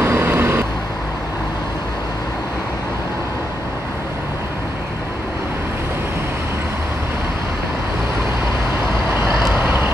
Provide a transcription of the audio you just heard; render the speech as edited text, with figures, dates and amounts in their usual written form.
(no speech)